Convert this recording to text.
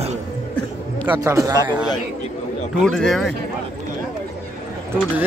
कचड़ जाए, टूट जाए, टूट।